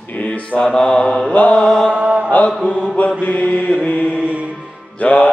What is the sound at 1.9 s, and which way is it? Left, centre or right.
Mantra, right.